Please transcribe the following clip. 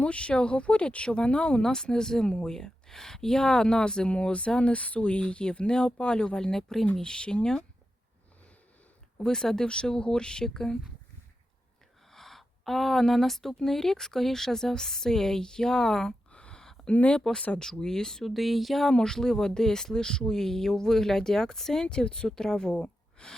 Тому що говорять, що вона у нас не зимує. Я на зиму занесу її в неопалювальне приміщення, висадивши в горщики. А на наступний рік, скоріше за все, я не посаджу її сюди. Я, можливо, десь лишу її у вигляді акцентів, цю траву.